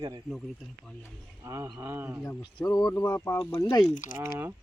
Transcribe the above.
નોકરી કરે, પાણી આવે. હા હા. એટલે મસ્ત રોડમાં બંધાઈ. હા.